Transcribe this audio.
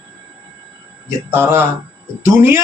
যে তারা দুনিয়া।